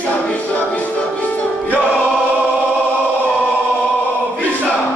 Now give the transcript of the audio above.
Wiśna!